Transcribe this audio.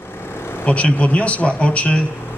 Po czym podniosła oczy.